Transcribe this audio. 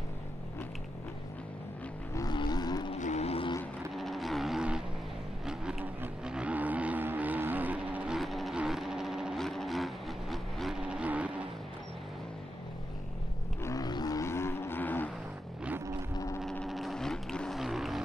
(no speech)